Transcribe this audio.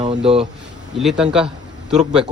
ಒಂದು ಇಲ್ಲಿ ತನಕ ತುರುಕ್ಬೇಕು.